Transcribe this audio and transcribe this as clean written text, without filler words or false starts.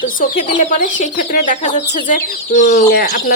তো চোখে দিলে পরে সেই ক্ষেত্রে দেখা যাচ্ছে যে আপনার।